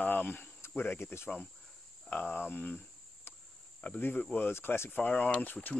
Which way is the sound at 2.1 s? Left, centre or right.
Left.